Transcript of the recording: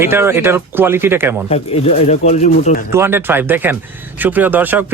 এটার কোয়ালিটিটা কেমন? হ্যাঁ, এটা কোয়ালিটি মোটা। 205। দেখেন সুপ্রিয় দর্শক।